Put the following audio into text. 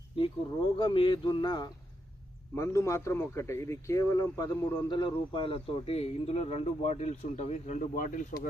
నీకు రోగం ఏదున్నా మందు మాత్రం ఒక్కటే. ఇది కేవలం 1300 రూపాయలతోటి. ఇందులో 2 బాటిల్స్ ఉంటవి. 2 బాటిల్స్ ఒక